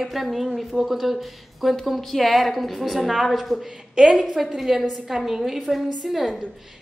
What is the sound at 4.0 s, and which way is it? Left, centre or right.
Speech, centre.